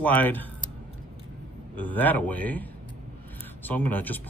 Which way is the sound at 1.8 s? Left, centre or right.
Centre.